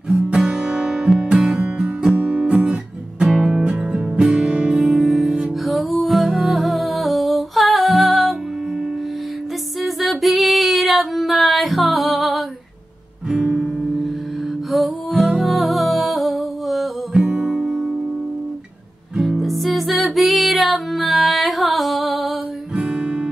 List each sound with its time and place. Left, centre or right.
0.5 s music: centre
9.8 s female singing: centre
13.3 s guitar: centre
13.6 s music: centre
17.1 s music: centre
19.1 s music: centre
22.8 s guitar: centre